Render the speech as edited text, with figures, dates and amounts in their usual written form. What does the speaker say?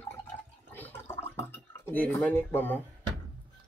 The remaining kpomo.